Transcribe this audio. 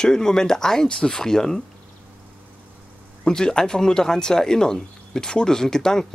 Schönen Momente einzufrieren und sich einfach nur daran zu erinnern, mit Fotos und Gedanken.